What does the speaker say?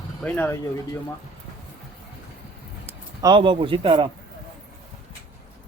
બન્યા રહીજો વિડીયોમાં. આવો બાપુ, સીતારામ.